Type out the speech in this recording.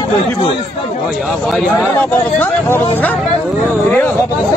Ya var ya.